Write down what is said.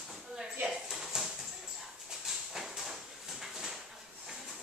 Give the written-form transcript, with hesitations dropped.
Alert. Yes.